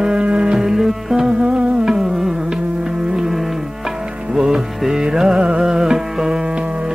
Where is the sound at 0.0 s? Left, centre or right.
Right.